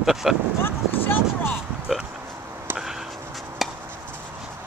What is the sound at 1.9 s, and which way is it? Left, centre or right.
Oink, centre.